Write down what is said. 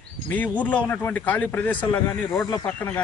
మీ ఊర్లో ఉన్నటువంటి ఖాళీ ప్రదేశాల్లో కానీ రోడ్ల పక్కన.